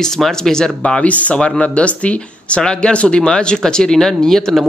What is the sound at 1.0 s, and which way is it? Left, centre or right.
Speech, left.